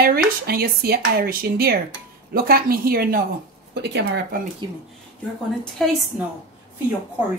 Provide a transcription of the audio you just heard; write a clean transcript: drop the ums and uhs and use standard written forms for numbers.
Irish, and you see Irish in there. Look at me here now. Put the camera up on me, Kimmy. You're gonna taste now for your curry.